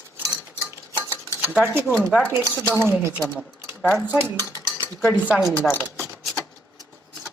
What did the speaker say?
गाठी होऊन गाठ एक सुद्धा होऊ नये ह्याच्यामध्ये. गाठ झाली की कढी चांगली लागत.